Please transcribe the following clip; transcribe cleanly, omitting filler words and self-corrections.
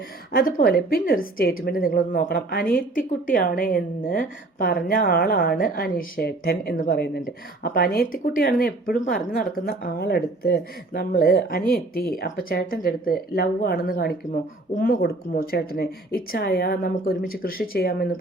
അതുപോലെ പിന്നെ ഒരു സ്റ്റേറ്റ്മെൻറ്റ് നിങ്ങളൊന്ന് നോക്കണം. അനിയത്തിക്കുട്ടിയാണ് എന്ന് പറഞ്ഞ ആളാണ് അനീഷേട്ടൻ എന്ന് പറയുന്നുണ്ട്. അപ്പോൾ അനിയത്തിക്കുട്ടിയാണെന്ന് എപ്പോഴും പറഞ്ഞ് നടക്കുന്ന ആളടുത്ത് നമ്മൾ അനിയത്തി അപ്പോൾ ചേട്ടന്റെ അടുത്ത് ലവ് ആണെന്ന് കാണിക്കുമോ? ഉമ്മ കൊടുക്കുമോ ചേട്ടന്? ഇച്ചായ നമുക്ക് ഒരുമിച്ച് കൃഷി ചെയ്യാമെന്ന്.